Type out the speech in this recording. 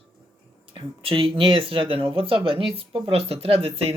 Czyli nie jest żaden owocowy, nic, po prostu tradycyjny.